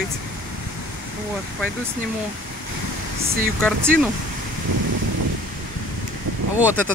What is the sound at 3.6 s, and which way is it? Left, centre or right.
Speech, centre.